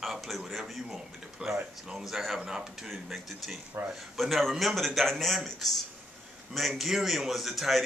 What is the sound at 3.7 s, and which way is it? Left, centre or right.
Speech, right.